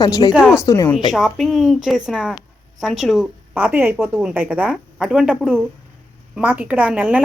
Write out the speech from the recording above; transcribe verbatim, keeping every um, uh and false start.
సంచులు అయితే వస్తూనే ఉంటాయి. షాపింగ్ చేసిన సంచులు పాతవి అయిపోతూ ఉంటాయి కదా, అటువంటప్పుడు మాకు ఇక్కడ నెల నెల.